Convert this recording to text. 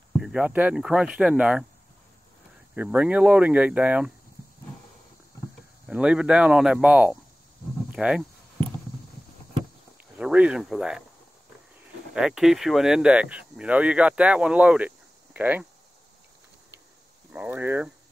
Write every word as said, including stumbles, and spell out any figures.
You got that and crunched in there. You bring your loading gate down and leave it down on that ball. Okay? There's a reason for that. That keeps you an index. You know you got that one loaded. Okay? Over here.